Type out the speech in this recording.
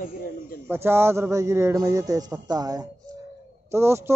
50 रुपये की रेट में ये तेज़पत्ता है। तो दोस्तों।